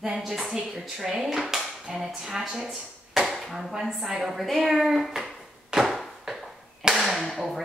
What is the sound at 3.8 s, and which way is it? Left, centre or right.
Speech, centre.